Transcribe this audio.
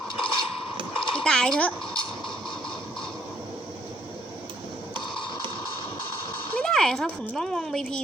ให้ตายเถอะ ไม่ได้ครับ ผมต้องลงไปพี